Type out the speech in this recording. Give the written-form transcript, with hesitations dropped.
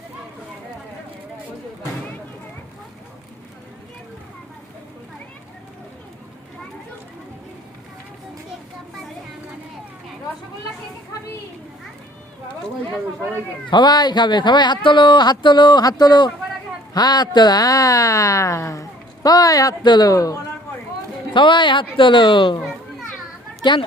রসগোল্লা কে কে খাবি? সবাই খাবে, সবাই হাত তোলো, হাত তোলো, হাত তোলো, হাত তোলো, হ্যাঁ সবাই হাত তোলো, সবাই হাত তোলো। কেন?